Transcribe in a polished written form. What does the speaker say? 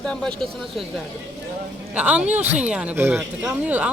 Ben başkasına söz verdim. Ya anlıyorsun yani bunu artık. Anlıyor.